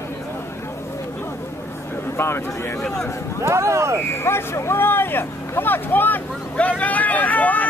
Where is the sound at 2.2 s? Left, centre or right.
Left.